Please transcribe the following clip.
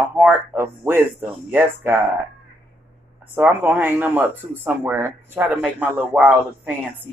Heart of wisdom. Yes, God. So I'm going to hang them up too somewhere. Try to make my little wall look fancy.